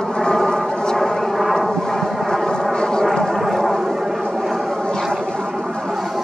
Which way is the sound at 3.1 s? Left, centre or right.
Centre.